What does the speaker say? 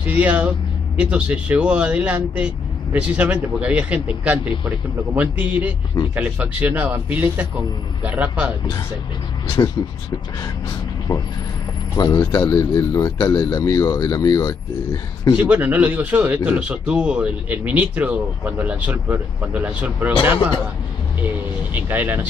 Subsidiados, y esto se llevó adelante precisamente porque había gente en country, por ejemplo, como en Tigre, que calefaccionaban piletas con garrafa de 16 pesos. Bueno, ¿dónde está el amigo este? Sí, bueno, no lo digo yo, esto lo sostuvo el ministro cuando lanzó el programa en Cadena Nacional.